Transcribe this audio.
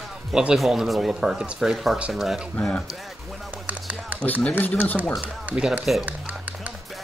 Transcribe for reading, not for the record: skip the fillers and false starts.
Lovely hole in the middle of the park. It's very Parks and Rec. Yeah. Listen, they're just doing some work. We got a pit.